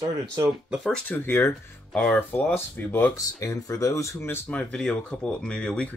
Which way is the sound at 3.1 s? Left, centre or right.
Left.